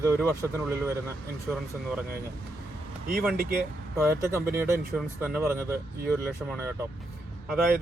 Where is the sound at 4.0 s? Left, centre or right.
Centre.